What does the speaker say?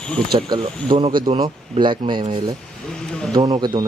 ये चेक कर लो, दोनों के दोनों ब्लैक में मेल है, दोनों के दोनों।